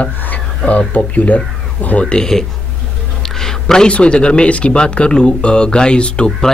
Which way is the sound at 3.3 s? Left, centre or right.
Centre.